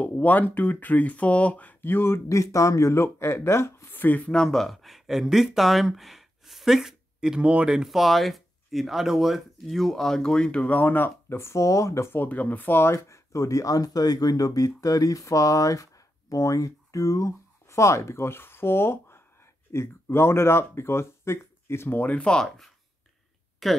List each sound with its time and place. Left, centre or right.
0.0 s speech: left
3.9 s speech: left
4.3 s speech: centre; by 12.1 s left
12.1 s speech: left
21.9 s speech: left
23.6 s speech: centre